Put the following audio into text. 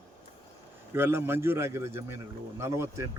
ಇವೆಲ್ಲ ಮಂಜೂರಾಗಿರೋ ಜಮೀನುಗಳು 48.